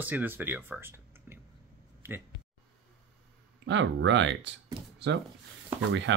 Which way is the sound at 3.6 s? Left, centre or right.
Right.